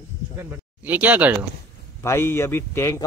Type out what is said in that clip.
ये क्या कर रहे हो? भाई अभी टैंक।